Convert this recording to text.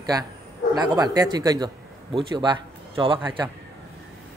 K đã có bản test trên kênh rồi, 4,3 triệu cho bác 200.